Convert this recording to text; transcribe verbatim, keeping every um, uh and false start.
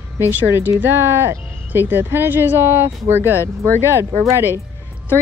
Make sure to do that. Take the appendages off. We're good. We're good. We're ready.